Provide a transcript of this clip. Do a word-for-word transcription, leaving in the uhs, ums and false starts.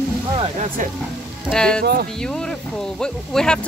All right, that's it. That's People. Beautiful. We, we have to.